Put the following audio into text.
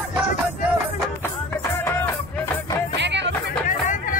मैं क्या करूँ?